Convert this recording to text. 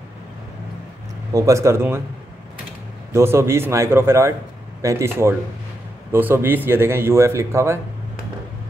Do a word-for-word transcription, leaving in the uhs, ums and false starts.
Focus कर दूँ मैं, दो सौ बीस माइक्रोफेराड पैंतीस वोल्ट, दो सौ बीस, ये देखें यू एफ लिखा हुआ है।